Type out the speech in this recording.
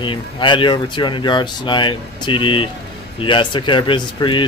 I had you over 200 yards tonight, TD. You guys took care of business pretty easy.